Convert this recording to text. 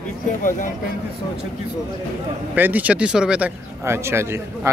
बिकते हैं भाईजान 3500, 3600। 3500-3600 रुपये तक। अच्छा जी।